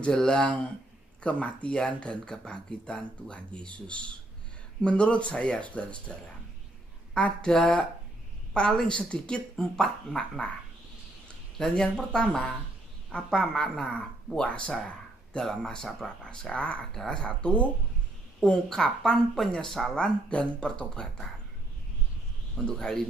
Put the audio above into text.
Menjelang kematian dan kebangkitan Tuhan Yesus. Menurut saya, saudara-saudara, ada paling sedikit 4 makna. Dan yang pertama, apa makna puasa dalam masa Prapaskah adalah satu, ungkapan penyesalan dan pertobatan. Untuk hal ini